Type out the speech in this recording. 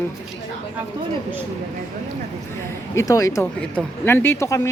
Ito, ito, ito. Nandito kami.